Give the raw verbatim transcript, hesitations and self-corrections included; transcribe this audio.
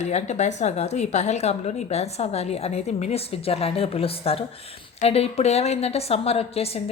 అంటే బైసా కాదు, ఈ పహల్గామ్లోని ఈ బైసా వ్యాలీ అనేది మినీ స్విట్జర్లాండ్గా పిలుస్తారు. అండ్ ఇప్పుడు ఏమైందంటే సమ్మర్ వచ్చేసింది.